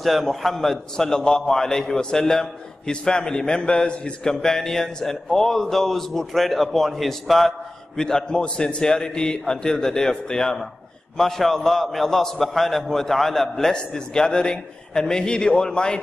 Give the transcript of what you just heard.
Muhammad sallallahu alayhi wasallam, his family members, his companions, and all those who tread upon his path with utmost sincerity until the day of Qiyamah. MashaAllah, may Allah subhanahu wa ta'ala bless this gathering, and may He the Almighty